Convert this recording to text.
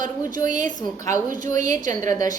કરવું જોઈએ, શું ખાવું જોઈએ, ચંદ્રદર્શન.